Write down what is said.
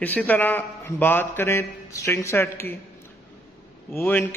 इसी तरह बात करें स्ट्रिंग सेट की, वो इनके।